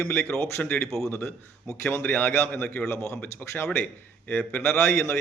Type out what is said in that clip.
എമ്മിലേക്ക് ഒരു ഓപ്ഷൻ തേടി പോകുന്നത് മുഖ്യമന്ത്രി ആകാം എന്നൊക്കെയുള്ള മോഹം വെച്ച്. പക്ഷേ അവിടെ പിണറായി എന്ന